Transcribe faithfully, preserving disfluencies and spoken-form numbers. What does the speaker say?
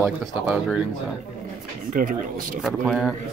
Like the stuff I was reading, so. I'm gonna have to read all this stuff Predaplant.